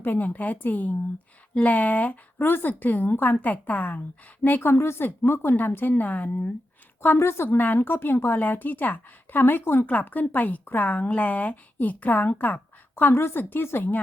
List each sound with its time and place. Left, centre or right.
0.0 s a woman's voice: left
2.4 s a woman's voice: left
4.6 s a woman's voice: left
7.0 s a woman's voice: left
7.5 s a woman's voice: left
9.8 s a woman's voice: left
12.3 s a sound: left
13.1 s speech: left
13.4 s a woman's voice: left